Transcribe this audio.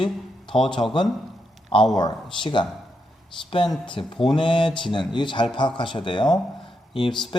더 적은 hour 시간, spent 보내지는, 이거 잘 파악하셔야 돼요. 이 spend.